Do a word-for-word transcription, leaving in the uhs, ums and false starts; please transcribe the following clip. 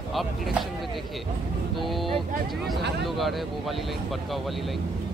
Up direction में देखें तो जहाँ से हम लोग आ रहे हैं वो वाली लाइन, बड़गांव वाली लाइन।